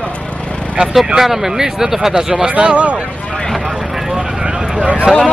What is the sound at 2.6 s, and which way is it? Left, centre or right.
Speech, right.